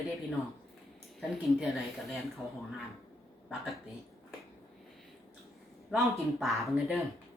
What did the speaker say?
เด้พี่น้อง ฉันกินเท่าไรก็แล่นเข้าห้องน้ำปกติ ลองกินปลาเบิ่งกันเด้อ